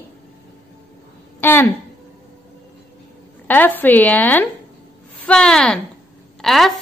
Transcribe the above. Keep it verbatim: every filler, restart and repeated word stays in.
N. F A N, fan. F.